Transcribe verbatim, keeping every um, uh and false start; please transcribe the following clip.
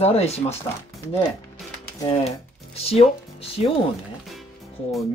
洗いしました。で、えー、塩、塩をね、こう。